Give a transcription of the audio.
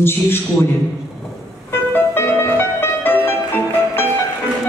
Лучи в школе.